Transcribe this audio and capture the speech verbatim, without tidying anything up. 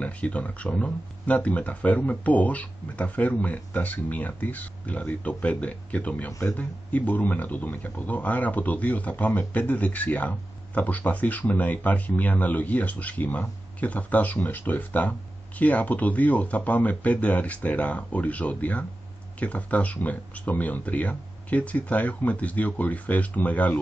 Αρχή των αξώνων, να τη μεταφέρουμε. Πώς; Μεταφέρουμε τα σημεία της, δηλαδή το πέντε και το μείον πέντε, ή μπορούμε να το δούμε και από εδώ. Άρα από το δύο θα πάμε πέντε δεξιά, θα προσπαθήσουμε να υπάρχει μια αναλογία στο σχήμα και θα φτάσουμε στο επτά, και από το δύο θα πάμε πέντε αριστερά οριζόντια και θα φτάσουμε στο μείον τρία, και έτσι θα έχουμε τις δύο κορυφές του μεγάλου.